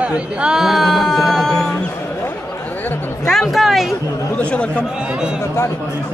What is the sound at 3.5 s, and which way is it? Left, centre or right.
Speech, centre.